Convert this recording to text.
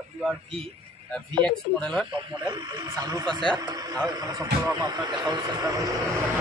WRV VX model হয়, top model, sunroof আছে। আৰু এইফালে চব ফালৰ পৰা মই আপোনাক দেখাবলৈ চেষ্টা কৰিছোঁ।